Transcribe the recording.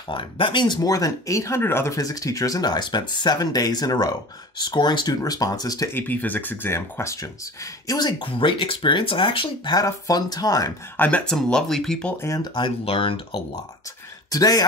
That means more than 800 other physics teachers and I spent 7 days in a row scoring student responses to AP Physics exam questions. It was a great experience. I actually had a fun time. I met some lovely people and I learned a lot. Today,